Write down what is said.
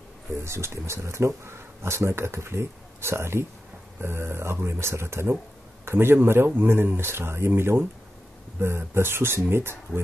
እዚህ ውስጥ የመሰረት ነው። አስናቀ ክፍሌ ሰዓሊ አብሮ የመሰረተ ነው። ከመጀመሪያው ምን እንስራ የሚለውን በሱ ስሜት።